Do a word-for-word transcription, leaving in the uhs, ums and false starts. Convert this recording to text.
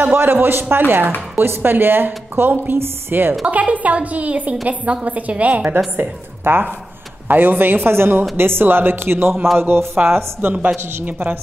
Agora eu vou espalhar. Vou espalhar com o pincel. Qualquer pincel de, assim, precisão que você tiver. Vai dar certo, tá? Aí eu venho fazendo desse lado aqui normal, igual eu faço, dando batidinha pra